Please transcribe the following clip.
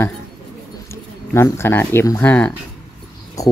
น็อตขนาด M5